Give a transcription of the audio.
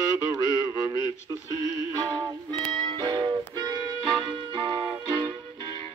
The river meets the sea.